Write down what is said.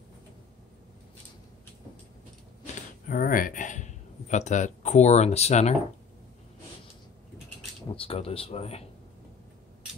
All right, we got that core in the center. Let's go this way.